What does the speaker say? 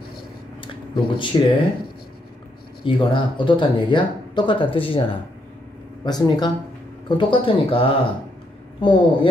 로그 7에 이거랑 어떻다는 얘기야? 똑같다는 뜻이잖아. 맞습니까? 그럼 똑같으니까 뭐.